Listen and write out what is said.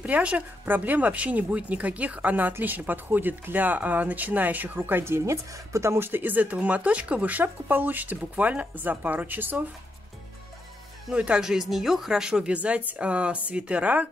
Пряжи проблем вообще не будет никаких. Она отлично подходит для начинающих рукодельниц, потому что из этого моточка вы шапку получите буквально за пару часов. Ну и также из нее хорошо вязать свитера.